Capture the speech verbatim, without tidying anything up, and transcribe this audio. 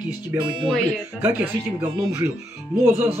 Из тебя вытянул. Ой, как я с этим говном жил. Но за